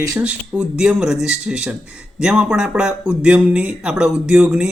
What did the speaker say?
ઉદ્યમ registration, જેમાં પણ આપણા ઉદ્યમની, આપણા ઉદ્યોગની.